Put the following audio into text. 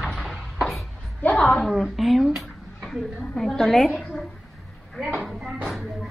Quần áo, này toilet.